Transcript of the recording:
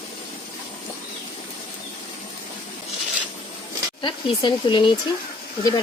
একটা পিস আমি তুলে নিয়েছি। যে।